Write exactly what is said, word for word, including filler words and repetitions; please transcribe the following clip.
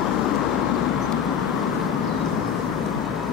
(no speech)